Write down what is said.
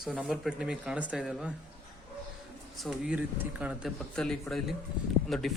So number plate ನಿಮಗೆ ಕಾಣಿಸ್ತಾ ಇದೆ ಅಲ್ವಾ? ಸೊ ಈ ರೀತಿ ಕಾಣುತ್ತೆ. ಪಕ್ಕದಲ್ಲಿ ಕೂಡ ಇಲ್ಲಿ ಒಂದು.